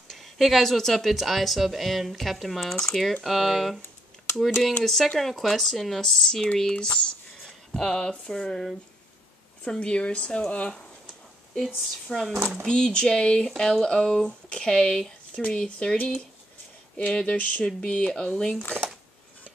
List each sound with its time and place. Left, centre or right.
0.1 s speech: centre
4.8 s speech: centre
7.4 s a sound: centre
8.3 s speech: centre
9.7 s speech: left
11.5 s speech: centre
12.6 s speech: centre